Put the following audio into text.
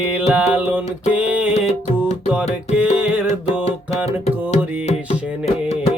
লালনকে কুতর্কের দোকান করিস নে।